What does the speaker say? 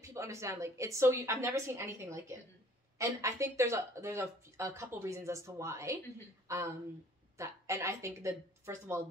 People understand, like, it's so, I've never seen anything like it. And I think there's a couple reasons as to why. And I think that, first of all,